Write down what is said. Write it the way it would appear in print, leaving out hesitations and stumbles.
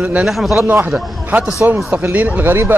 لأن إحنا مطالبنا واحدة، حتى الثوار المستقلين الغريبة.